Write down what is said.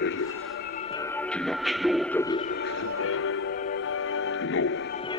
Eller dina plågade rop. Nå.